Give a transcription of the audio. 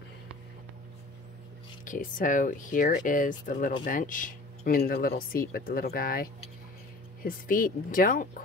Okay, so here is the little bench. I mean, the little seat with the little guy. His feet don't